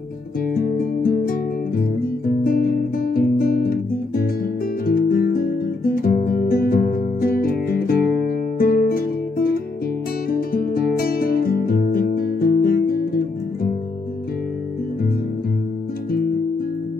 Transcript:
(no speech)